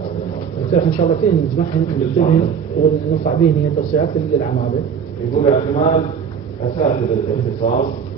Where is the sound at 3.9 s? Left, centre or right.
Left.